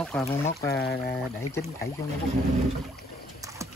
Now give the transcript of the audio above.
Mốt để chín thảy xuống nó bút.